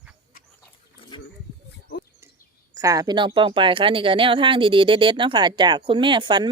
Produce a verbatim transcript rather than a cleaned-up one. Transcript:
ค่ะ พี่น้องป้องไปค่ะนี่ก็แนวทางดีๆเด็ดๆเนาะค่ะ จากคุณแม่ฝัน